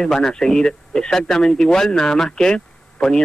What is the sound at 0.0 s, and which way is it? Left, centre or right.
Speech, centre.